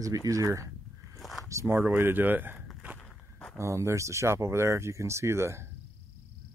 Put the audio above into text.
It'd be easier, smarter way to do it. There's the shop over there. If you can see the